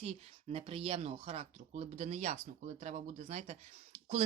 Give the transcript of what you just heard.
Неприємного характеру, коли буде неясно, коли треба буде, знаєте, коли.